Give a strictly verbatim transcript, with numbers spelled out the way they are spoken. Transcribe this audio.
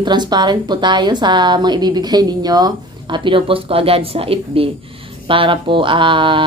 Transparent po tayo sa mga ibibigay ninyo. Uh, pinopost ko agad sa F B para po uh,